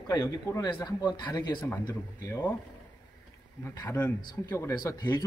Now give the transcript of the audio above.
여기 코로넷을 한번 다르게 해서 만들어 볼게요. 한번 다른 성격을 해서 대조.